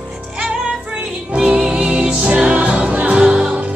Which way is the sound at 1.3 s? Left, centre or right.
Centre.